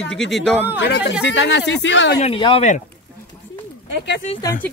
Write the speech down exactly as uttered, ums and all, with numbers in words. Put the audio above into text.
Chiquitito. Pero si están así, sí va, doña Johnny, ya va a ver. Es que sí están chiquitos.